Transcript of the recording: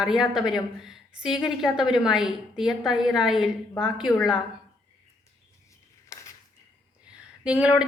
അറിയാത്തവരും സ്വീകരിക്കാത്തവരുമായി തിയത്തൈറായിൽ ബാക്കിയുള്ള നിങ്ങളോട്.